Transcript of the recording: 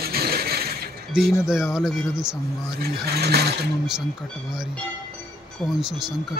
दीन दयाल विरुद संवारी, हरव नाथ मम संकट भारी। कौन सो संकट।